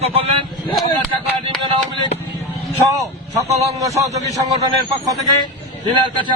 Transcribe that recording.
করলেন। আমরা চাকলাহাট ইউনিয়ন আওয়ামী লীগ সহ সকল অঙ্গ সহযোগী সংগঠনের পক্ষ থেকে তিনার কাছে।